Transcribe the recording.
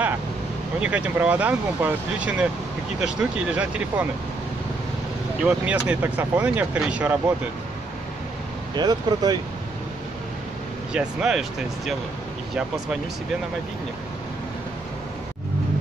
У них этим проводам двум подключены какие-то штуки и лежат телефоны. И вот местные таксофоны некоторые еще работают. И этот крутой. Я знаю, что я сделаю. Я позвоню себе на мобильник.